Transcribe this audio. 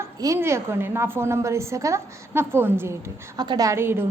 ఏం చేయకండి. నా ఫోన్ నెంబర్ ఇస్తా కదా, నాకు ఫోన్ చేయండి. అక్కడ డాడీ ఈడు.